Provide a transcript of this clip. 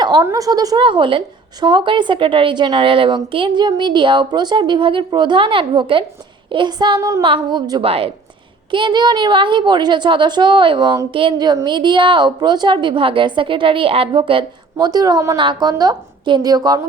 অন্য সদস্যরা হলেন সহকারী সেক্রেটারি জেনারেল এবং কেন্দ্রীয় মিডিয়া ও প্রচার বিভাগের প্রধান অ্যাডভোকেট এহসানুল মাহবুব জুবায়ের, কেন্দ্রীয় নির্বাহী পরিষদ সদস্য এবং কেন্দ্রীয় মিডিয়া ও প্রচার বিভাগের সেক্রেটারি অ্যাডভোকেট মতিউর রহমান আকন্দ, কেন্দ্রীয় কর্ম।